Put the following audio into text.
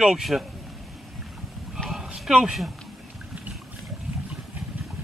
Spiął się. Spiął się.